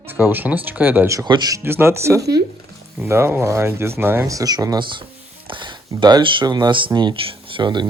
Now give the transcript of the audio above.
Цікаво, що нас чекає далі? Хочеш дізнатися? Давай, дізнаємося, що у нас далі в нас ніч. Все,